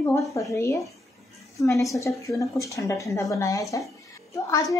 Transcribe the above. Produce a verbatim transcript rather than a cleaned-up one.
बहुत पड़ रही है, तो मैंने सोचा क्यों ना कुछ ठंडा ठंडा बनाया जाए। तो आज मैं।